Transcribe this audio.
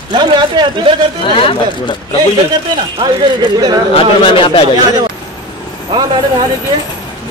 Ma'am यहाँ पे इधर करते हैं, इधर करते हैं ना। हाँ इधर इधर इधर। हाँ मैम यहाँ पे आ जाइए। हाँ मैडम यहाँ देखिए।